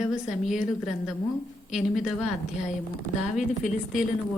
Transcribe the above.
సమూయేలు గ్రంథము 8వ అధ్యాయము. దావీదు ఫిలిష్తీయులను.